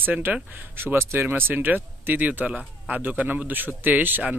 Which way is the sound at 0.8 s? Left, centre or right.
Right.